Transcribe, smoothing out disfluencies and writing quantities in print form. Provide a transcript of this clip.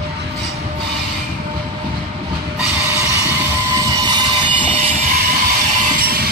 (no speech)